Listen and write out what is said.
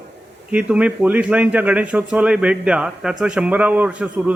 की तुम्ही पोलीस लाईनच्या गणेशोत्सवालाही भेट द्या, त्याचं 100रावं वर्ष सुरू.